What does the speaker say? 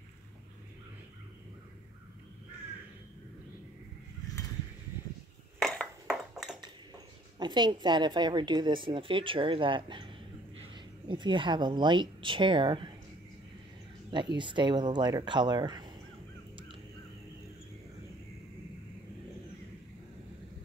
I think that if I ever do this in the future, that if you have a light chair, that you stay with a lighter color.